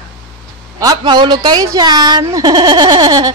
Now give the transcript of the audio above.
Op, mahulog kayo dyan.